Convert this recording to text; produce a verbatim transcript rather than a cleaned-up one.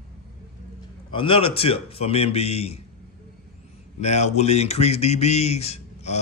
Another tip from N B E. Now, will it increase D Bs?